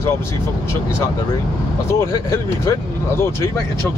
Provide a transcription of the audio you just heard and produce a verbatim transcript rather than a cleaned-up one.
Obviously fucking chucked his hat in the ring. I thought Hillary Clinton, I thought she might have chucked.